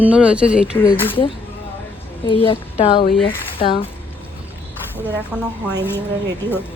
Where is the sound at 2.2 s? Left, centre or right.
Centre.